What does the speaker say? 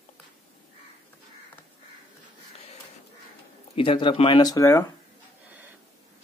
इधर तरफ माइनस हो जाएगा।